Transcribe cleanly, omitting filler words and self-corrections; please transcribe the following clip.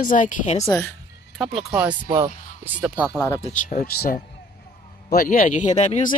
As I can. It's a couple of cars. Well, this is the parking lot of the church, so. But yeah, you hear that music?